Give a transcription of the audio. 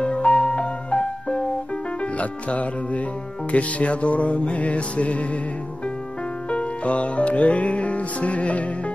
La tarde que se adormece parece.